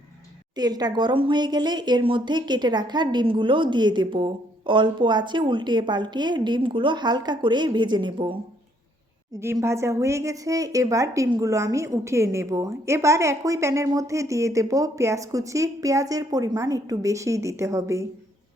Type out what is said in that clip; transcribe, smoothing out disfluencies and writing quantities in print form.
তেলটা গরম হয়ে গেলে এর মধ্যে কেটে রাখা ডিমগুলো দিয়ে দেব। অল্প আছে উল্টিয়ে পাল্টিয়ে ডিমগুলো হালকা করে ভেজে নেব। ডিম ভাজা হয়ে গেছে, এবার ডিমগুলো আমি উঠিয়ে নেব। এবার একই প্যানের মধ্যে দিয়ে দেব পেঁয়াজ কুচি। পেঁয়াজের পরিমাণ একটু বেশিই দিতে হবে।